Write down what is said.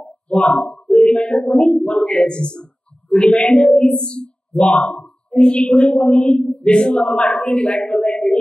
1। अनि रिमाइन्डर पनि 1 आइरहेको छ। Reminder is 1। यानि कि कुनै पनि डेसिमल नम्बरमा 2 ले डिभाइड गर्दाखेरि।